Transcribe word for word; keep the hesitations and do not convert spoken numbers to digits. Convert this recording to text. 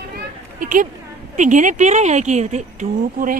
Iki tinggine piro ya iki? Dukure.